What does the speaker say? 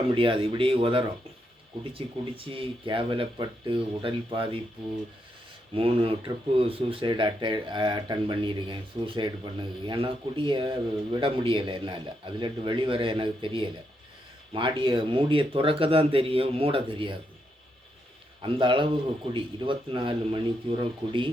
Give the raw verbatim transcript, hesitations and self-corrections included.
முடியாது, இப்படி உதறும். குடித்து குடித்து கேவலப்பட்டு உடல் பாதிப்பு. மூணு ட்ரிப்பு சூசைடு அட்டை அட்டன் பண்ணியிருக்கேன். சூசைடு பண்ணது ஏன்னா குடியை விட முடியலை என்னால். அதிலேருந்து வெளிவர எனக்கு தெரியலை. மாடியை மூடியை திறக்க தான் தெரியும், மூட தெரியாது. அந்த அளவுக்கு குடி, இருபத்தி நாலு மணிக்கூறும் குடி.